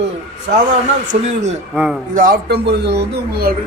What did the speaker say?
சாதாரண சொல்லிடுங்க. இது ஆஃப் டெம்பருங்கிறது வந்து உங்களுக்கு ஆல்ரெடி.